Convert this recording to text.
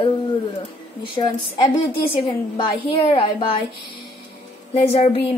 Missions. Abilities you can buy here. I buy Laserbeam